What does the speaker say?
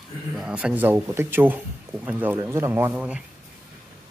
Và phanh dầu của Tektro, cũng phanh dầu này cũng rất là ngon các bác nhé.